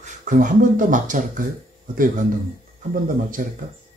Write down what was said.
그럼 한 번 더 막 자를까요? 어때요, 감독님? 한 번 더 막 자를까?